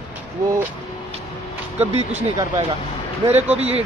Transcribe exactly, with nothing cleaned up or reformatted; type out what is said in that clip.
वो कभी कुछ नहीं कर पाएगा। मेरे को भी यही।